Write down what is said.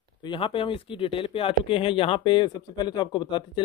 तो यहाँ पे हम इसकी डिटेल पे आ चुके हैं। यहाँ पे सबसे पहले तो आपको बताते चले।